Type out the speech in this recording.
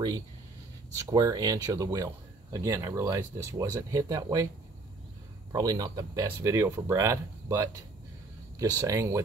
Square inch of the wheel. Again, I realized this wasn't hit that way. Probably not the best video for Brad, but just saying with